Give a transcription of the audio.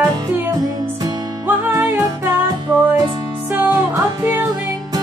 Feelings. Why are bad boys so appealing?